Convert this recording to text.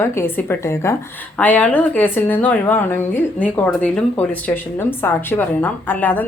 കേസിൽ പെട്ടേക്കാം. അയാൾ കേസിൽ നിന്ന് ഒഴിവാകണമെങ്കിൽ നീ കോടതിയിലും പോലീസ് സ്റ്റേഷനിലും സാക്ഷി പറയണം. അല്ലാതെ